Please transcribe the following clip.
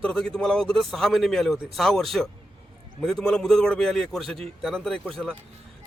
होतं की तुम्हाला अगोदर 6 महिने मिळाले होते, 6 वर्ष मध्ये तुम्हाला मुदतवाढ मिळाली एक वर्षाची, त्यानंतर एक वर्षाला.